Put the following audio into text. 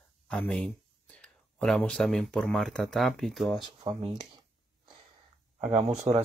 Amén. Oramos también por Marta Tapia y toda su familia. Hagamos oración.